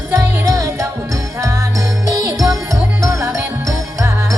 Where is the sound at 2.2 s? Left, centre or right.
Right.